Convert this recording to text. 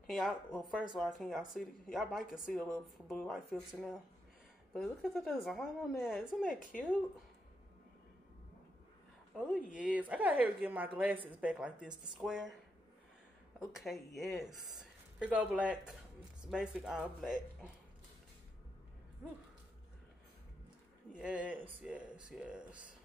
Can y'all, well, first of all, can y'all see? Y'all might can see the little blue light filter now. But look at the design on that. Isn't that cute? Oh, yes. I gotta get my glasses back like this, the square. Okay, yes. Here go black. It's basic all black. Whew. Yes, yes, yes.